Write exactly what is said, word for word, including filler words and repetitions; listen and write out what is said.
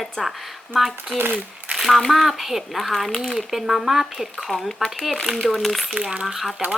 จะมากินมาม่าเผ็ดนะคะ นี่เป็นมาม่าเผ็ดของประเทศอินโดนีเซียนะคะ แต่ว่า